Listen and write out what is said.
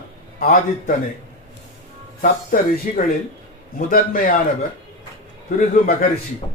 ஆதித்தனே. சப்த ரிஷிகளில் முதன்மையானவர் பிருகு மகரிஷி.